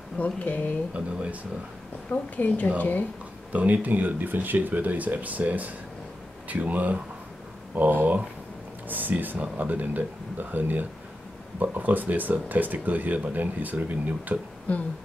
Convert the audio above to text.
Okay. Otherwise, Okay, Judge. The only thing you differentiate is whether it's abscess, tumor, or cyst. Other than that, the hernia. But of course, there's a testicle here, but then he's already been neutered.